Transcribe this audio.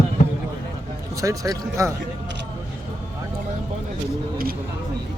Side side.